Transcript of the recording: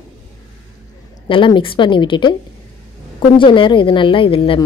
நல்லா மிக்ஸ் பண்ணி விட்டுட்டு கொஞ்ச நேரம் இது நல்லா இதில்.